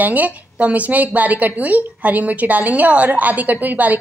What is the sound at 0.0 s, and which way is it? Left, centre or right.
A woman's voice, right.